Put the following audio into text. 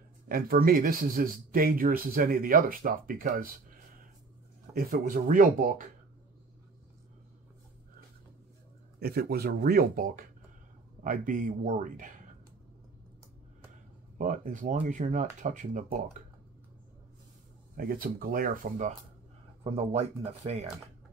And for me, this is as dangerous as any of the other stuff, because if it was a real book, I'd be worried. But as long as you're not touching the book, I get some glare from the light in the fan.